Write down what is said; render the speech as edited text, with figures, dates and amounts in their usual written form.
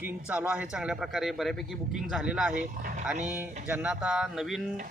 Booking चालू आहे चांगल्या प्रकारे, बऱ्यापैकी बुकिंग झालेलं आहे आणि ज्यांना आता नवीन.